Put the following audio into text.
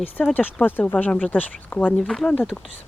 Miejsce, chociaż w Polsce uważam, że też wszystko ładnie wygląda. Tu ktoś